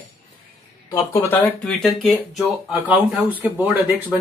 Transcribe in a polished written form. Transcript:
तो आपको बता दें ट्विटर के जो अकाउंट है उसके बोर्ड अध्यक्ष बन।